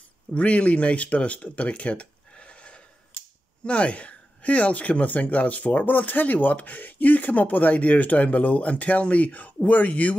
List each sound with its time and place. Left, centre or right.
0.3 s speech: left